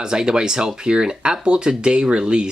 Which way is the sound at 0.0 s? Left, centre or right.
Centre.